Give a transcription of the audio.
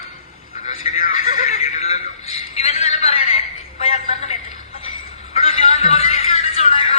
അത് ശരിയാ, കിട്ടിയിട്ടില്ലല്ലോ. ഇവന് നല്ല പറയണേ, പോയി അക്ബറിന്റെ മേത്ത്. എടോ, ഞാൻ.